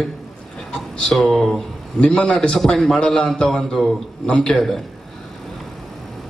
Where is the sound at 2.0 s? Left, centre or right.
Left.